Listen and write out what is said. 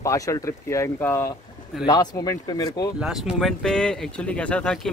Partial trip किया इनका last moment पे। मेरे को लास्ट मोमेंट पे एक्चुअली कैसा था कि।